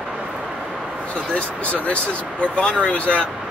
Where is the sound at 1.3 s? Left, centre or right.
Left.